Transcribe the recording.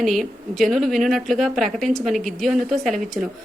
జనులు వినునట్లుగా ప్రకటించమని గిద్యోనుతో సెలవిచ్చెను.